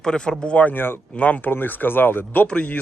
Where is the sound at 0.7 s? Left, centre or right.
Left.